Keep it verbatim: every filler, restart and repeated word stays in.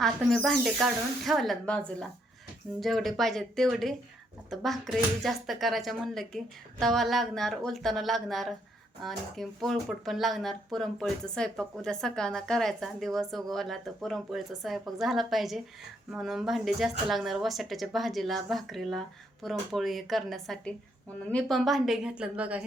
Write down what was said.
आता मी भांडे काढून ठेवल्यात बाजूला, जेवढे पाहिजे तेवढे. आता भाकरी जास्त करायच्या म्हणलं की तवा लागणार, ओलताना लागणार, आणखी पोळपाट पण लागणार. पुरणपोळीचा स्वयंपाक उद्या सकाळना करायचा, दिवस उगवला तर पुरणपोळीचा स्वयंपाक झाला पाहिजे, म्हणून भांडे जास्त लागणार वशाट्याच्या भाजीला, भाकरीला, पुरणपोळी करण्यासाठी. म्हणून मी पण भांडे घेतलेत बघा.